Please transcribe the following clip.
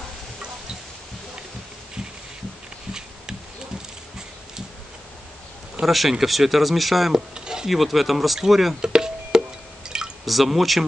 Хорошенько все это размешаем. И вот в этом растворе замочим.